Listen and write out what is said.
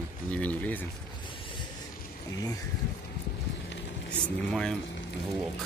В нее не лезем. Мы снимаем влог.